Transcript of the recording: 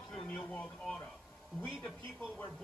Your New World Order. We the people were.